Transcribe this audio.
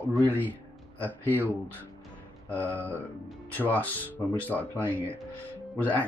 Really appealed to us when we started playing it was it.